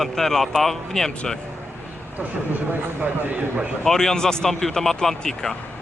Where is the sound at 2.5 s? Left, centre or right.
Right.